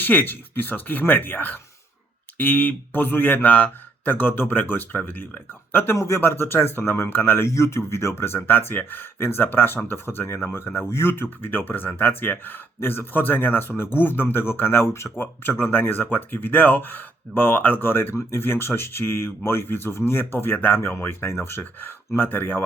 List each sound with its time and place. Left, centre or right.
0.0 s speech: left